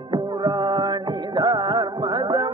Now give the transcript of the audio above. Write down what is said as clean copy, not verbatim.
புராணி தர்ம.